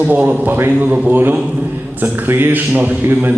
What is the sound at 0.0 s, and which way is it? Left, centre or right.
Speech, right.